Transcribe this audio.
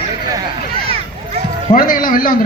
குழந்தைங்களாம் வெளில வந்து.